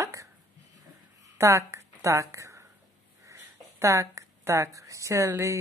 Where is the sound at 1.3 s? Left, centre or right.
Right.